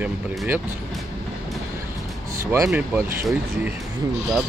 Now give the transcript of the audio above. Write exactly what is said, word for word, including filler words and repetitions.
Всем привет! С вами Большой Ди. Да.